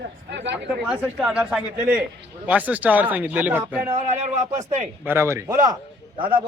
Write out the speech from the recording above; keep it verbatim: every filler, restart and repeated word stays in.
फक्त पासष्ट हजार सांगितलेले. पासष्ट हजार सांगितलेले फक्त. आता आपल्या नावावर आल्यावर वापस नाही. बराबर आहे. बोला दादा.